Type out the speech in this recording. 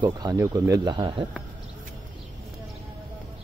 को खाने को मिल रहा है।